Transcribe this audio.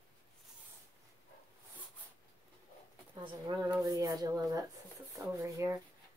I just run it over the edge a little bit since it's over here.